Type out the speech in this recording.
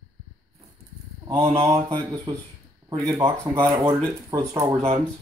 All in all, I think this was a pretty good box. I'm glad I ordered it for the Star Wars items.